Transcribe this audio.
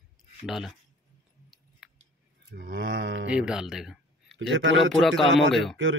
डाल। हाँ। ये डाल देगा। ये पूरा पूरा काम हो गया।